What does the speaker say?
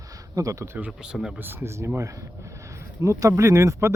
Ну так, тут я вже просто небо не знімаю. Ну та блін, він впаде.